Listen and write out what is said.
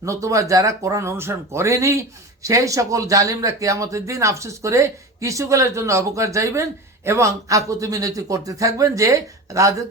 নতুবা যারা কোরআন অনুসরণ করেনি সেই সকল জালিমরা কিয়ামতের দিন আফসোস করে কিছুকালের জন্য অবকাশ যাইবেন এবং আকুতি মিনতি করতে থাকবেন যে তাদের।